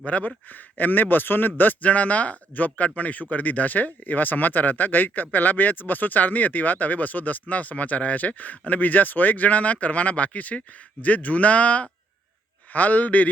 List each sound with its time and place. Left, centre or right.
0.0 s speech: left